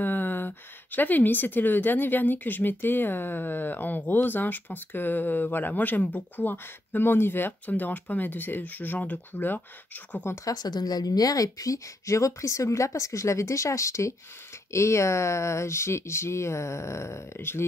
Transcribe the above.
Je l'avais mis, c'était le dernier vernis que je mettais en rose, hein. Je pense que, voilà, moi j'aime beaucoup, hein, même en hiver, ça me dérange pas de mettre ce genre de couleur. Je trouve qu'au contraire, ça donne de la lumière. Et puis, j'ai repris celui-là parce que je l'avais déjà acheté. Et je